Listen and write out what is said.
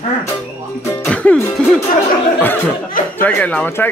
Try again, Llama. Try.